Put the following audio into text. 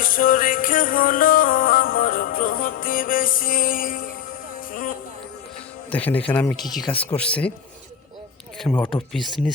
শরিক হলো আমার প্রতিবেশী। দেখেন এখানে আমি কি কি কাজ করছি। এখানে আমি অটো পিস।